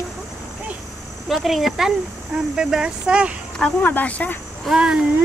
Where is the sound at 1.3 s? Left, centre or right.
Centre.